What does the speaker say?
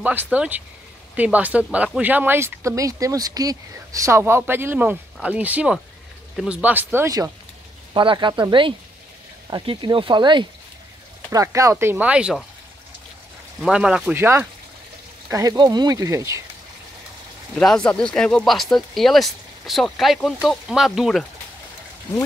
Bastante, tem bastante maracujá, mas também temos que salvar o pé de limão. Ali em cima, ó, temos bastante, ó. Para cá também. Aqui que nem eu falei. Pra cá, ó, tem mais, ó. Mais maracujá. Carregou muito, gente. Graças a Deus carregou bastante. E elas só caem quando estão madura.